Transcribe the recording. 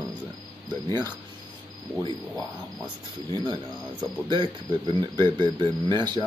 זה, נניח, אמרו לי, וואו, מה זה תפילין האלה? אז הבודק במאה שערים.